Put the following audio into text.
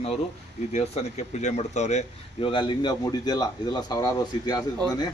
ಅವರು ಈ ದೇವಸ್ಥಾನಕ್ಕೆ ಪೂಜೆ ಮಾಡ್ತಾವ್ರೆ. ಇವಾಗ ಲಿಂಗ ಮೂಡಿದೆಯಲ್ಲ, ಇದೆಲ್ಲ ಸಾವಿರಾರು ವರ್ಷ ಇತಿಹಾಸ.